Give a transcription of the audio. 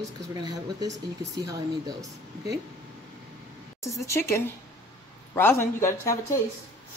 Because we're gonna have it with this, and you can see how I made those, okay? This is the chicken. Roslyn, you gotta have a taste.